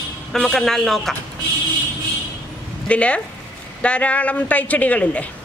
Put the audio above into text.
നമുക്കെന്നാൽ നോക്കാം. ഇതിൽ ധാരാളം തൈച്ചെടികളില്ലേ?